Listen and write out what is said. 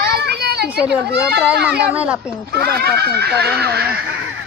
Y se le olvidó traer, mandarme la pintura para pintar eso allá.